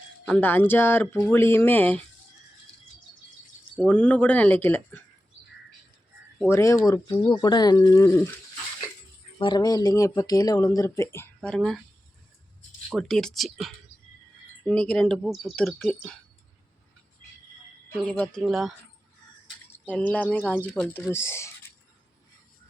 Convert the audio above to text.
அந்த 5-6 பூவுலேயுமே ஒன்று கூட நிலைக்கல. ஒரே ஒரு பூவை கூட வரவே இல்லைங்க. இப்போ கீழே விழுந்துருப்பேன் பாருங்கள், கொட்டிருச்சு. இன்றைக்கி 2 பூ பூத்துருக்கு. இங்கே பார்த்தீங்களா, எல்லாமே காஞ்சி பழுத்து போச்சு.